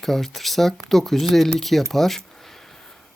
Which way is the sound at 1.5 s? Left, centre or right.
Centre.